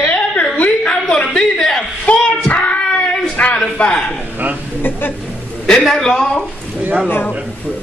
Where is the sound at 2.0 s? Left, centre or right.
Left.